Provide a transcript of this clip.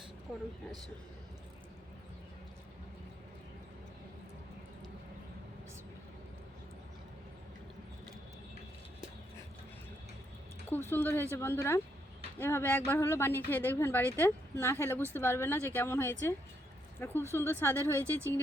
গরম হয়ে আছে। খুব সুন্দর হয়েছে বন্ধুরা। এভাবে একবার হলো বানিয়ে খেয়ে দেখবেন বাড়িতে, না খেলে বুঝতে পারবে না যে কেমন হয়েছে। খুব সুন্দর স্বাদের হয়েছে চিংড়ি।